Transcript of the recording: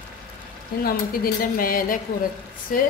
ഇനി നമുക്കിതിന്റെ മേലെ കുറച്ച്